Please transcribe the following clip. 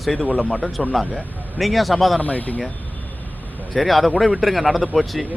செய்து கொள்ள மாட்டேன்னு சொன்னாங்க. நீங்கள் ஏன் சமாதானம் ஆயிட்டீங்க? சரி, அதை கூட விட்டுருங்க, நடந்து போச்சு.